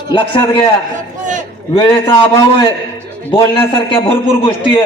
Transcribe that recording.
लक्षात घ्या, वेळेचा अभाव आहे, बोलण्यासारख्या भरपूर गोष्टी आहेत.